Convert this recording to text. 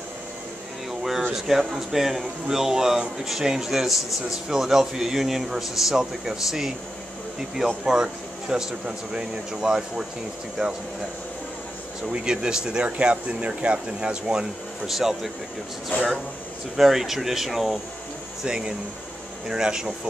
Danny will wear his captain's band, and we'll exchange this. It says Philadelphia Union versus Celtic FC, PPL Park, Chester, Pennsylvania, July 14th, 2010. So we give this to their captain. Their captain has one for Celtic that gives. It's a very traditional thing in international football.